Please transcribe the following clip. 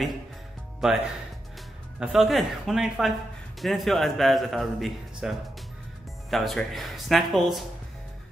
But I felt good. 195 didn't feel as bad as I thought it would be, so that was great. Snatch pulls.